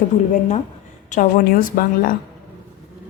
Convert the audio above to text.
ভুলবেন না। Travo news Bangla.